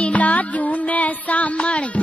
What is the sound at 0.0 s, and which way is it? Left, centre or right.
Music, left.